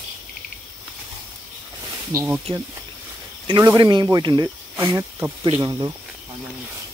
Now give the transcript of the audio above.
നോക്കിയാൽ ഇതിന്റെ ഉള്ളിൽ കൂടി മീൻ പോയിട്ടുണ്ട്, അതിനെ തപ്പിയെടുക്കണമല്ലോ.